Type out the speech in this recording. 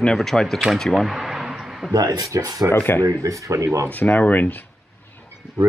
Never tried the 21. That is just so smooth, this 21. So now we're in.